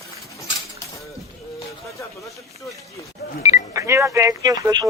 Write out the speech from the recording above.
Девятая актив, слышу.